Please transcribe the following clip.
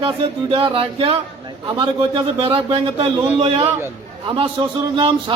কাছে দুইটা রাখিয়া আমার কইতে আছে ব্র্যাক ব্যাংকে তাই লোন লইয়া আমার শ্বশুরের নাম।